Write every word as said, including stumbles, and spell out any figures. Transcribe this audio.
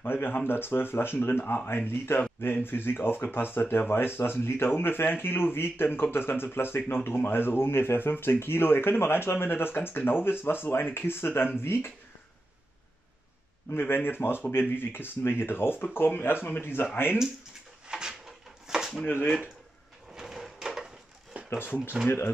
Weil wir haben da zwölf Flaschen drin, à ein Liter. Wer in Physik aufgepasst hat, der weiß, dass ein Liter ungefähr ein Kilo wiegt. Dann kommt das ganze Plastik noch drum, also ungefähr fünfzehn Kilo. Ihr könnt mal reinschreiben, wenn ihr das ganz genau wisst, was so eine Kiste dann wiegt. Und wir werden jetzt mal ausprobieren, wie viele Kisten wir hier drauf bekommen. Erstmal mit dieser einen. Und ihr seht, das funktioniert also.